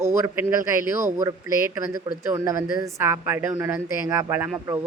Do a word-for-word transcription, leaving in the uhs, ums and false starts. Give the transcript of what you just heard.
ஒவ்வொரு பெண்கள் கையிலையும் ஒவ்வொரு பிளேட் வந்து கொடுத்து, ஒன்று வந்து சாப்பாடு, இன்னொன்று வந்து தேங்காய் பழம், அப்புறம்.